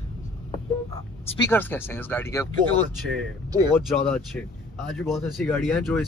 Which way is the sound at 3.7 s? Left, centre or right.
Centre.